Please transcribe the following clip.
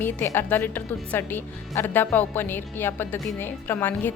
मी इथे अर्धा लिटर दूधसाठी अर्धा पाव पनीर या पद्धतीने प्रमाण घेतलं.